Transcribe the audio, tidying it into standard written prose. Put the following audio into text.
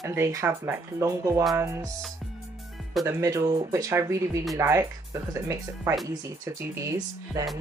And they have like longer ones for the middle, which I really, really like because it makes it quite easy to do these. Then